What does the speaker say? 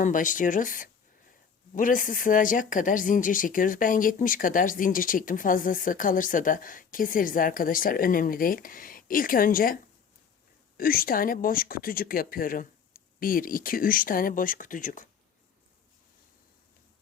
Başlıyoruz. Burası sığacak kadar zincir çekiyoruz. Ben 70 kadar zincir çektim. Fazlası kalırsa da keseriz arkadaşlar. Önemli değil. İlk önce 3 tane boş kutucuk yapıyorum. 1, 2, 3 tane boş kutucuk.